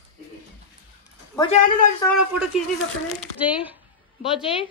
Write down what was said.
बजै आउनु न, अझ सबैलाई फोटो खिच्ने सबैले। बजै, बजै।